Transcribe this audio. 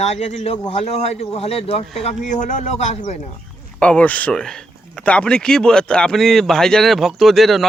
না যদি লোক ভালো হয় তো তাহলে 10 টাকা ফি হলেও লোক আসবে না। অবশ্যই। তা আপনি ভাইজানের ভক্তদের?